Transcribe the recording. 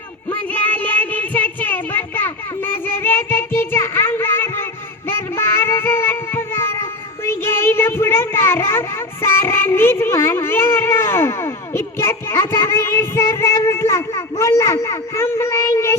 म्हणजे आलिया दिलशाची आहे बर का. नजरेत तिच्या अंगार, दरबार झाला पगार, कुणी घेईन पुढकार, साऱ्यांनीच मानले हार. इतक्यात अचानक एक सरदार उठला, बोलला, हम बुलाएंगे.